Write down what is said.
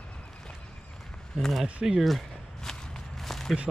And I figure if